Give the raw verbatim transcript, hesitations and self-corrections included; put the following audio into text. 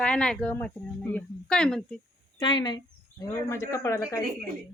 काय नाही ग मैत्रिणी, काय म्हणते? काय नाही. अयो, माझ्या कपाळाला काहीच नाही.